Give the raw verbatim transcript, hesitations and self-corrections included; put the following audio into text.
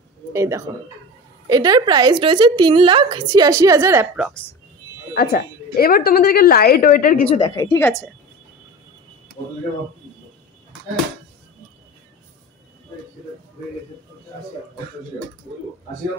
এই দেখো, এটার প্রাইস রয়েছে তিন লাখ ছিয়াশি হাজার অ্যাপ্রক্স। আচ্ছা, এবার তোমাদেরকে লাইট ওয়েটের কিছু দেখাই, ঠিক আছে?